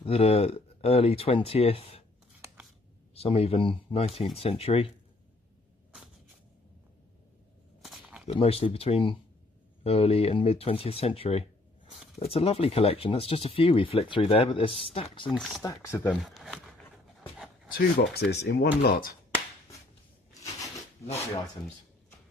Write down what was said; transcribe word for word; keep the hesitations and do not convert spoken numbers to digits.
that are early twentieth, some even nineteenth century, but mostly between early and mid twentieth century. That's a lovely collection. That's just a few we flicked through there, but there's stacks and stacks of them. Two boxes in one lot. Lovely items.